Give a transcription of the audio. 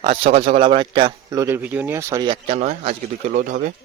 আজ সকাল সকাল আবার একটা লোডের ভিডিও নিয়ে, সরি একটা নয়, আজকে দুটো লোড হবে।